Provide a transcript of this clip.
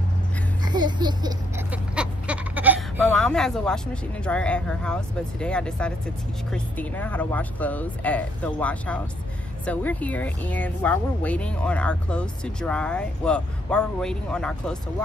My mom has a washing machine and dryer at her house, but today I decided to teach Christina how to wash clothes at the wash house. So we're here, and while we're waiting on our clothes to dry, well, while we're waiting on our clothes to wash,